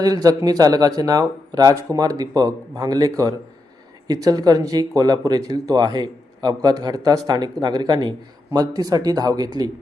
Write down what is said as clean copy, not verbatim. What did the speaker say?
जखमी चालकाचे नाव राजकुमार दीपक भांगलेकर, इचलकरंजी, कोल्हापूर येथील तो आहे. अपघात घडताच स्थानिक नागरिकांनी मदतीसाठी धाव घेतली.